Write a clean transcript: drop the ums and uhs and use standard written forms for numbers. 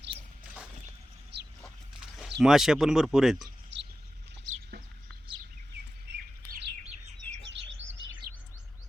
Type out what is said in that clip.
माश्या पण भरपूर आहेत.